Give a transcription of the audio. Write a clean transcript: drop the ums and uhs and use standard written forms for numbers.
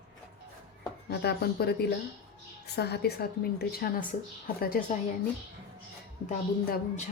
आता आपण परत तिला 6 ते 7 मिनटं छान असं हाताच्या साह्याने दाबून दाबून छान.